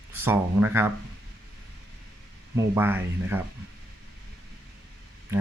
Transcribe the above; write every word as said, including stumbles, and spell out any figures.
สอง นะครับ Mobile นะครับ